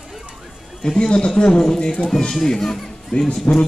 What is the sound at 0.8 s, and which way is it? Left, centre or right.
Speech, left.